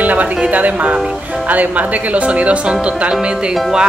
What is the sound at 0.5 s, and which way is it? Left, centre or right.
A woman's voice, right.